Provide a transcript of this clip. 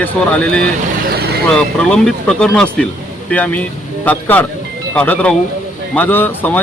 वर आलेले प्रलंबित प्रकरणं असतील ते आम्ही तात्काळ काढत राहू. माझं समाज.